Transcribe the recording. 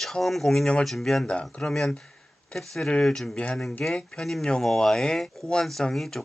처음 공인영어를 준비한다. 그러면 텝스를 준비하는 게 편입영어와의 호환성이 조금